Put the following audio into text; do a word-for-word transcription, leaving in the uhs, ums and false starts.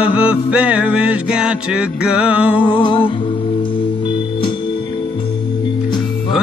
Affair has got to go.